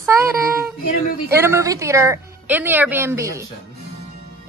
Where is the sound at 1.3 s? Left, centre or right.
Centre.